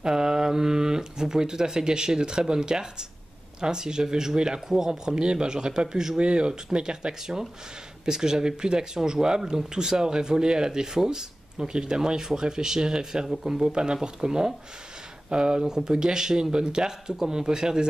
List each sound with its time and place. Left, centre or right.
0.0 s speech: right
6.1 s speech: right; by 13.7 s centre
13.7 s speech: right